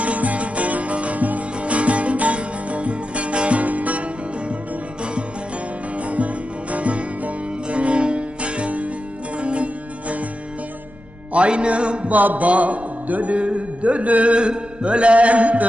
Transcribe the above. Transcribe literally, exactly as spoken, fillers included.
Aynı baba dölü dölü ölen.